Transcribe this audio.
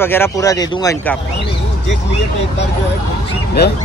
वगैरह पूरा दे दूंगा इनका। देख लिए तो एक बार जो है।